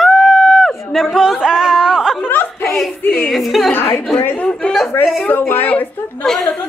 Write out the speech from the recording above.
Nipples out. Unos pasties. Ay, bread's so wild. No, el otro.